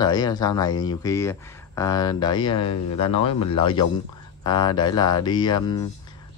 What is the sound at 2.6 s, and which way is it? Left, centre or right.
Speech, left.